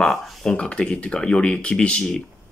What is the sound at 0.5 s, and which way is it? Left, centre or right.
Speech, centre.